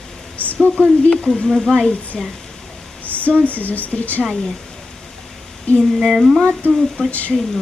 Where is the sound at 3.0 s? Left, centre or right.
Left.